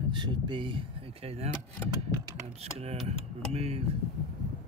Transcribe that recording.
It should be okay now. I'm just going to remove.